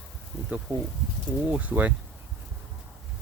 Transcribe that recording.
นี่ตัวผู้โอ้สวย